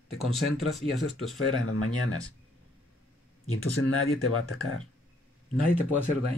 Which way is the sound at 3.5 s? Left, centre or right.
Left.